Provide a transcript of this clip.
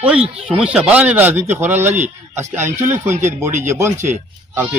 ওই সমস্যা বাড়ানোর রাজনীতি করার লাগি আজকে আঞ্চলিক পঞ্চায়েত বডি যে বনছে কালকে।